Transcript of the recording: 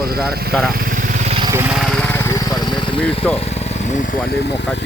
रोजगार करा, तुम्हाला हे परमिट मिळतं. मूचवाले मोकाशी.